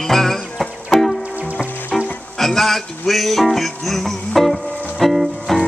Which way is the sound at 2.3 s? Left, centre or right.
Centre.